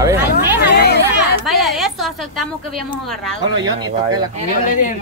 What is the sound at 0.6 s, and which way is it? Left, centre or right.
Chatter, left.